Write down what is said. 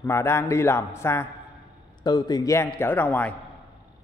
Mà đang đi làm xa từ Tiền Giang trở ra ngoài.